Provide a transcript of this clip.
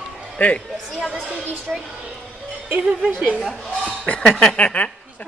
Hey. Yeah, see how this can be straight? Is it fishy?